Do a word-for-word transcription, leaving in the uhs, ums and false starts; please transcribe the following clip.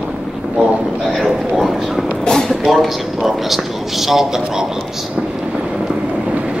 Work with the airport. Work is in progress to solve the problems.